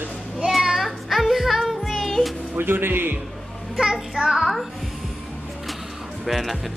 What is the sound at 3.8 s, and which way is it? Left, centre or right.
Child singing, centre.